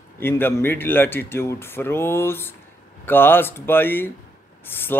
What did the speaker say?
In the mid-latitude furrows caused by